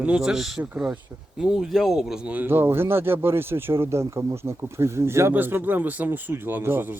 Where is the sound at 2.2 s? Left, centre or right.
Right.